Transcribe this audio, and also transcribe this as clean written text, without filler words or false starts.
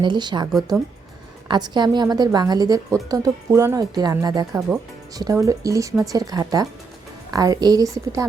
চ্যানেলে স্বাগতম। আজকে আমি আমাদের বাঙালিদের অত্যন্ত পুরনো একটি রান্না দেখাবো, সেটা হলো ইলিশ মাছের ঘাটা। আর এই রেসিপিটা